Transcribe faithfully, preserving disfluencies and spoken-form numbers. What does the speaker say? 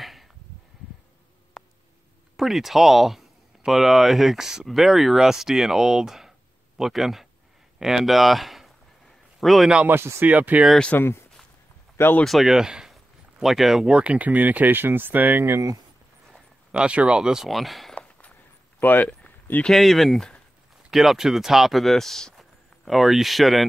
Pretty tall, but uh, it's very rusty and old looking. And uh, really not much to see up here. Some, that looks like a like a working communications thing, and not sure about this one. But you can't even get up to the top of this, or you shouldn't.